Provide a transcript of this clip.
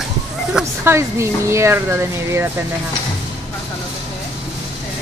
Tú no sabes ni mierda de mi vida, pendeja. Pasa lo que sea.